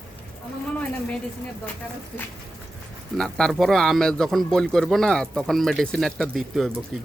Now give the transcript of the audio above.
আমার মনে হয় না মেডিসিনের দরকার আছে। না, তারপরও আমি যখন বল করব না তখন মেডিসিন একটা দিতে হইব কি।